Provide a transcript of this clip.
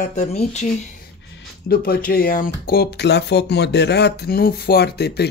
Iată micii, după ce i-am copt la foc moderat, nu foarte pe